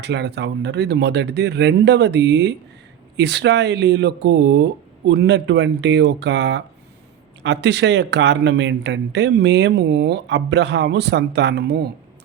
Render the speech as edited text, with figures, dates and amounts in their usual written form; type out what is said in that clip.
మాట్లాడుతూ ఉన్నారు. ఇది మొదటిది. రెండవది, ఇశ్రాయేలీలకు ఉన్నటువంటి ఒక అతిశయ కారణం ఏంటంటే, మేము అబ్రహాము సంతానము.